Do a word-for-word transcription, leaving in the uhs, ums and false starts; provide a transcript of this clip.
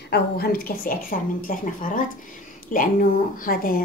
أو هم تكفي أكثر من ثلاث نفرات، لأنه هذا.